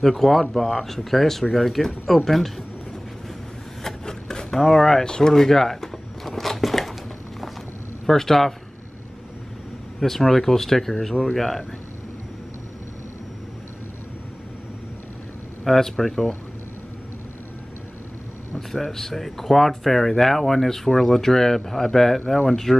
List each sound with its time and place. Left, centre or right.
0.0 s speech: centre
4.0 s rub: centre
4.6 s speech: centre
5.0 s a sound: centre
8.1 s speech: centre
9.9 s speech: centre
15.6 s speech: centre
18.7 s speech: centre